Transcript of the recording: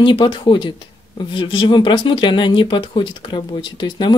Не подходит. В живом просмотре она не подходит к работе. То есть, на мой